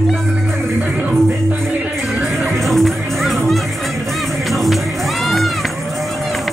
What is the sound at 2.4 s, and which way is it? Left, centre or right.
Music, centre.